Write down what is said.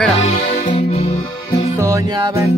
Soñaba en